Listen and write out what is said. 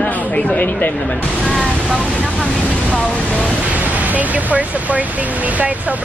Okay, so anytime naman. Pauwi na kami ni Paolo. Thank you for supporting me. Kahit sobrang